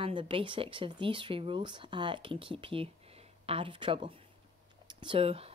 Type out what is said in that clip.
The basics of these three rules can keep you out of trouble. So